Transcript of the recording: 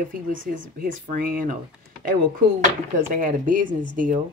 If he was his friend or they were cool because they had a business deal.